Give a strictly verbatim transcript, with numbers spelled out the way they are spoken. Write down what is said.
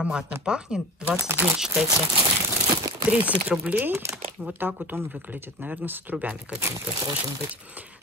Ароматно пахнет. двадцать девять, считайте, тридцать рублей. Вот так вот он выглядит. Наверное, с отрубями каким-то должен быть.